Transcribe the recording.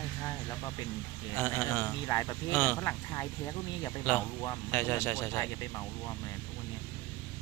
ใช่แล้วก็เป็น เออเออเออ มีหลายประเภท เออ อย่างฝรั่งชายแท้ก็มีอย่าไปเหมารวม ใช่ใช่ใช่ใช่ คนไทยอย่าไปเหมารวมเลยทุกวันเนี้ย